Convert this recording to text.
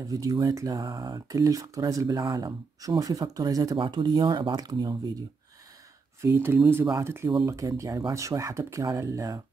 فيديوهات لكل ال factorize اللي بالعالم، شو ما في factorize ات ابعتوا لي إياهم ابعت لكم إياهم فيديو. في تلميذة بعتت لي والله كانت يعني بعد شوي حتبكي على.